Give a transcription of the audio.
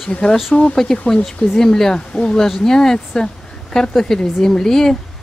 Очень хорошо, потихонечку земля увлажняется, картофель в земле.